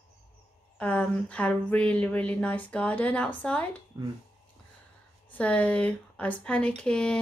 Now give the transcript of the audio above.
Had a really, really nice garden outside. So I was panicking.